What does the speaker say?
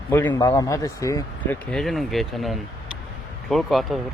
몰딩 마감하듯이 그렇게 해주는 게 저는 좋을 것 같아서.